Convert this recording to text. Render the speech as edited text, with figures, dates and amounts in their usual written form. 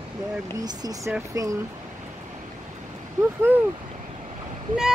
They're busy surfing. Woohoo!